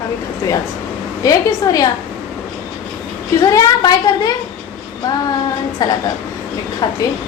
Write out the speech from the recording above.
आम्ही खातोय आज. ए किशोर्या, किशोर्या, बाय कर दे, बाय. चला तर मी खाते.